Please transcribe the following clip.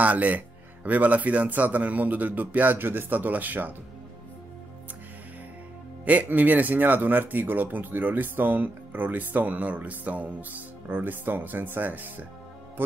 Aveva la fidanzata nel mondo del doppiaggio ed è stato lasciato. E mi viene segnalato un articolo appunto di Rolling Stone, Rolling Stone, non Rolling Stones, Rolling Stone senza S.